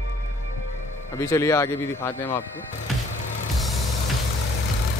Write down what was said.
अभी चलिए आगे भी दिखाते हैं हम आपको।